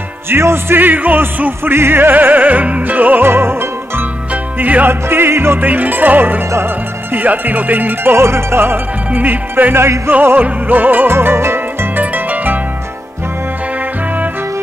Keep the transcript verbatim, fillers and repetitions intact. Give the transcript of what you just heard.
Yo sigo sufriendo y a ti no te importa, y a ti no te importa mi pena y dolor.